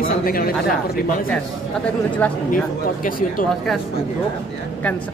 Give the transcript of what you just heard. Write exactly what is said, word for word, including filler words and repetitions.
Disampaikan oleh terlapor di mana sih? Podcast. Kata udah jelas Di podcast YouTube. Podcast YouTube kan.